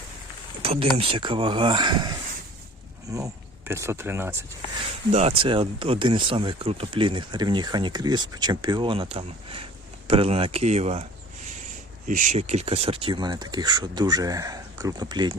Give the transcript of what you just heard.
Подивимося, яка вага. Ну, 513. Да, це один із самих крупноплідних на рівні Хані Крісп, Чемпіона, там, Перлина Києва. І ще кілька сортів в мене таких, що дуже крупноплідні.